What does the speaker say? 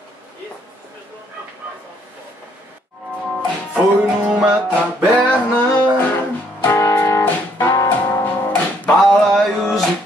Foi numa taberna, balaios de